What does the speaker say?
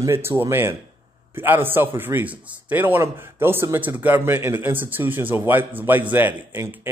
Submit to a man out of selfish reasons. They don't want to, they'll submit to the government and the institutions of white zaddy.